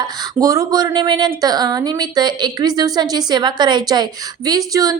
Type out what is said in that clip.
गुरुपौर्णिमेनिमित्त 21 दिवसांची सेवा करायची आहे. 20 जून.